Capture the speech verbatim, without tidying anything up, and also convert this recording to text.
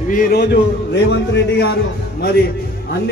ఈరోజు రేవంత్ రెడ్డి గారు మరి అన్ని.